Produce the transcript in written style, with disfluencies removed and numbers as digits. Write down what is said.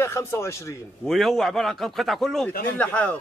125. وهو عبارة عن كام قطعه كله؟ اتنين لحاف.